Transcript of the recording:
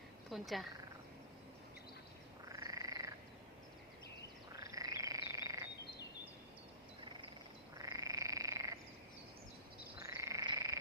พุ้นจ้ะ